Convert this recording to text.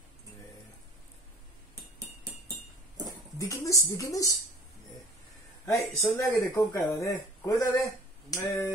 できます、できます。はい、そんなわけで今回はね、これだね。